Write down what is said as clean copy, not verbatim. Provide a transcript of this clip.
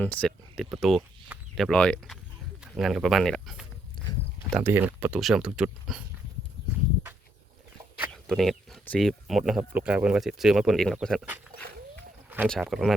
เสร็จติดประตูเรียบร้อย งานก็ประมาณนี้แหละ ตามที่เห็นประตูเชื่อมทุกจุด ตัวนี้สีหมดนะครับ ลูกค้าเพิ่นว่าสิซื้อมาพ่นเองหรอกว่าซั่น งานฉาบก็ประมาณ